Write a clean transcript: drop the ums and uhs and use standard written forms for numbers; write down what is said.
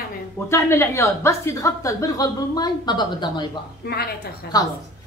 وتعمل عيار، بس يتغطى البرغل بالمي ما بقى بدها مي بقى، معناتها خلص. خلص.